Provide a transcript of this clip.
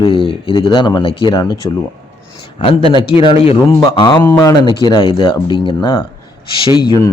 இதுக்கு தான் நம்ம நக்கீரான்னு சொல்லுவோம். அந்த நக்கீராலேயே ரொம்ப ஆமான நக்கீரா இது அப்படிங்கன்னா ஷெய்யுன்.